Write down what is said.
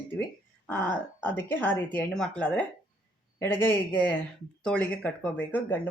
ಅಂತೀವಿ. ಅದಕ್ಕೆ ಆ ರೀತಿ ಹೆಣ್ಣು ಮಕ್ಕಳಾದರೆ ಎಡಗೈಗೆ ತೋಳಿಗೆ ಕಟ್ಕೋಬೇಕು, ಗಂಡು.